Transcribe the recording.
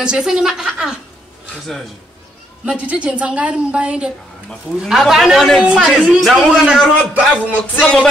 Zvese nema aa. Madetergents anga ari mumba ende. Hapana mumwe. Ndamuka ndakarova bhavhu makuseni.